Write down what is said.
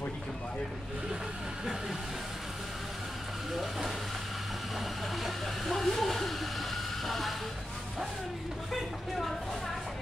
Or you can buy everything.